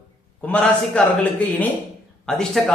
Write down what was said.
கும்பராசிக்காரர்களுக்கு இனி அதிர்ஷ்ட.